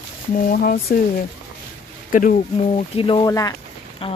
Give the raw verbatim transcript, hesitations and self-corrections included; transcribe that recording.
หมูเฮาซื้อกระดูกหมูกิโลละ